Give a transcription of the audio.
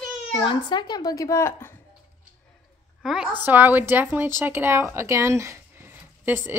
1 second, Boogie Butt. All right, so I would definitely check it out. Again, this